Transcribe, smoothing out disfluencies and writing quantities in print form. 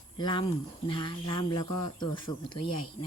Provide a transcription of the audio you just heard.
ล่ำนะคะล่ำแล้วก็ตัวสูงตัวใหญ่